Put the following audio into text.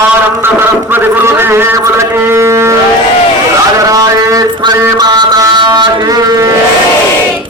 ఆనంద సరస్వతి గురుదేవులకి, రాజరాజేశ్వరి మాతాకి.